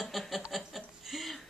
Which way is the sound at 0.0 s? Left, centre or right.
Centre.